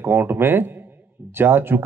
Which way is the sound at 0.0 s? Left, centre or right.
Right.